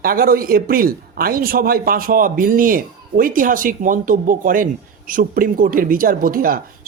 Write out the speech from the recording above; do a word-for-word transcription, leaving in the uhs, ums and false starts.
এগারোই এপ্রিল আইনসভায় পাশ হওয়া বিল নিয়ে ঐতিহাসিক মন্তব্য করেন সুপ্রিম কোর্টের বিচারপতিরা।